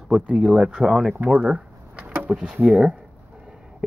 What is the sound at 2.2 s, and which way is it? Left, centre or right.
Speech, centre.